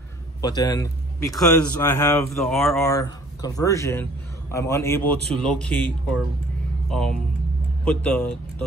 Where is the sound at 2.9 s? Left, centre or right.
Centre.